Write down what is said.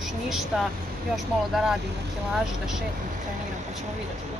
Ništa, još malo da radim na kilaži, da šetam, da treniram, pa ćemo videti.